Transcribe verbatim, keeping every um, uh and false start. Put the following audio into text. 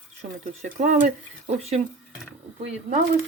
Що ми тут ще клали? В общем, поєдналося.